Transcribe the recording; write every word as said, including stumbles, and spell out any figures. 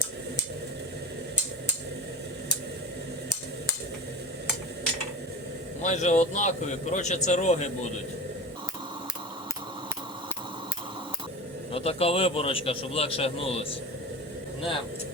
Майже однакові, коротше, це роги будуть. Отака виборочка, щоб легше гнулось. Гнем.